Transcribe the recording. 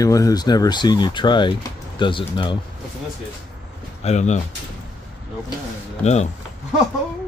Anyone who's never seen you try doesn't know. What's in this case? I don't know. You open it? No.